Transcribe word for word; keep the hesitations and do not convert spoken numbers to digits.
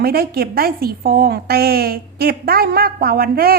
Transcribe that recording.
ไม่ได้เก็บได้สี่ฟอง แต่เก็บได้มากกว่าวันแรก